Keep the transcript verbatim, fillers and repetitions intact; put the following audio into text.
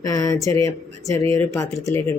ചെറിയ ചെറിയൊരു പാത്രത്തിലേക്ക്.